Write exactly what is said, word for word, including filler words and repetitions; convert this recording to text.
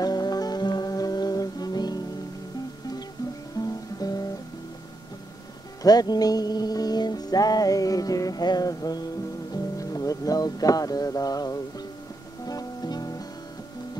Love me. Put me inside your heaven with no God at all.